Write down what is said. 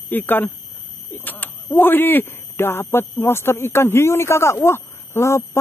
Ikan. Wah, ini dapat monster ikan hiu nih kakak. Wah, lepas.